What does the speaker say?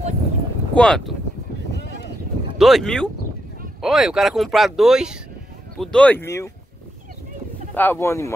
Quanto? 2.000? Olha, o cara comprar dois por 2.000. Tá bom demais.